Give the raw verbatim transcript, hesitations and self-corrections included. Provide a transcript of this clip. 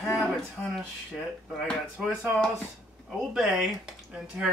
Have a ton of shit, but I got soy sauce, Old Bay, and